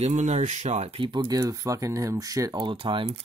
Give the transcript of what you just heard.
Give him another shot. People give fucking him shit all the time.